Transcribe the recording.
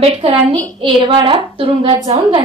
आंबेडकरांनी येरवाडा तुरुंगात जाऊन.